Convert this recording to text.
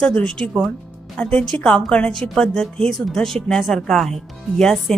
दृष्टिकोन आणि त्यांची काम करण्याची पद्धत हे सुद्धा शिकण्यासारखं आहे. या.